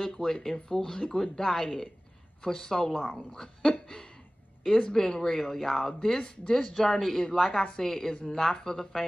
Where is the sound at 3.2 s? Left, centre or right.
Centre.